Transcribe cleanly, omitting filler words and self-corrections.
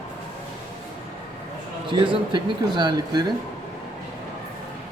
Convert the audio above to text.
Cihazın teknik özellikleri.